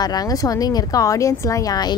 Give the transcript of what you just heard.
ஆடுறாங்க. ஸோ வந்து இங்கே இருக்க ஆடியன்ஸ்லாம்.